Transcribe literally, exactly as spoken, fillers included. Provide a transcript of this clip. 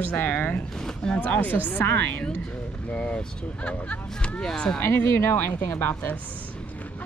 There, and that's also signed. No, it's too hard. Yeah. So if any of you know anything about this,